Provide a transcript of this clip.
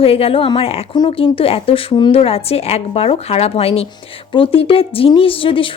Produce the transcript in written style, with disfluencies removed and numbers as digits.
হয়ে গেল আমার, এখনও কিন্তু এত সুন্দর আছে, একবারও খারাপ হয়নি। প্রতিটা জিনিস যদি